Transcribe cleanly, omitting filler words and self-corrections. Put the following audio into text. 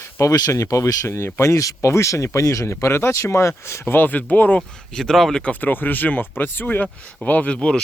Повишені, поніжені передачі має, вал відбору, гідравліка в трьох режимах працює, вал відбору.